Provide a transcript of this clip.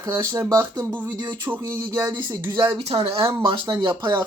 Arkadaşlar, baktım bu video çok iyi geldiyse güzel bir tane en baştan yaparak.